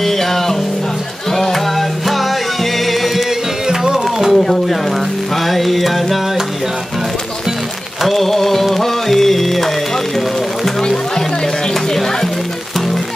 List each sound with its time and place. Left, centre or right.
0.0 s music: centre
3.6 s music: right
4.0 s a sound: centre
5.3 s music: centre
8.0 s a sound: centre
10.8 s music: centre